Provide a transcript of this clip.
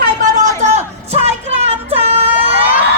ใครมารอเจอชายกลางจ้า